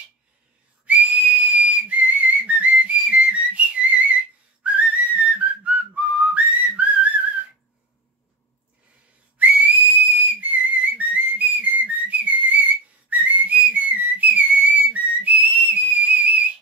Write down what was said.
(no speech)